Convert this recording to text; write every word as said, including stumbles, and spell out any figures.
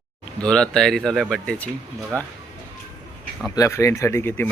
जोरात तयारी चालू आहे बड्डेची. बघा, आपल्या फ्रेंडसाठी किती.